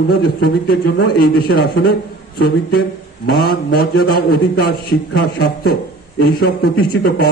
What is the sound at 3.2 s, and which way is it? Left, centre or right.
A man's voice, left.